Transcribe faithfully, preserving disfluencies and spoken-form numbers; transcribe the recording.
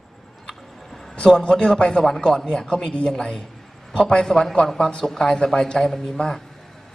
ส่วนคนที่เขาไปสวรรค์ก่อนเนี่ยเขามีดีอย่างไรพอไปสวรรค์ก่อนความสุขกายสบายใจมันมีมาก